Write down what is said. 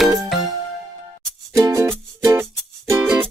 (no speech)